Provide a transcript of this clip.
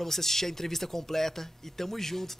Pra você assistir a entrevista completa. E tamo junto.